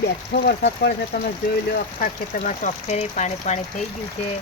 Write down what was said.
બેઠો વરસાદ પડે છે, તમે જોઈ લો, આખા ખેતરમાં ચોફેરે પાણી પાણી થઈ ગયું છે.